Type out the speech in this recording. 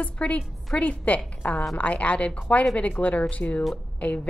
It's pretty thick. I added quite a bit of glitter to a